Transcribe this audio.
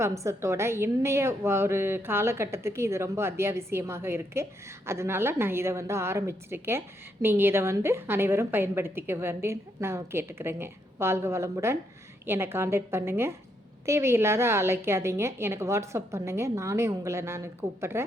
அம்சத்தோட இன்னைய ஒரு காலகட்டத்துக்கு இது ரொம்ப அத்தியாவசியமாக இருக்குது. அதனால் நான் இதை வந்து ஆரம்பிச்சிருக்கேன். நீங்கள் இதை வந்து அனைவரும் பயன்படுத்திக்க வேண்டி நான் கேட்டுக்கிறேங்க. வாழ்க வளமுடன். என்னை காண்டாக்ட் பண்ணுங்கள். தேவையில்லாத அழைக்காதீங்க. எனக்கு வாட்ஸ்அப் பண்ணுங்கள். நானே உங்களை நான் கூப்பிட்றேன்.